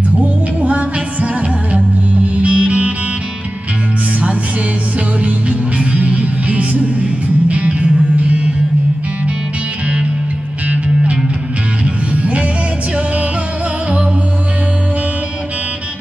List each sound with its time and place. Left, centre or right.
0.2 s music: right
5.2 s music: right
11.8 s music: right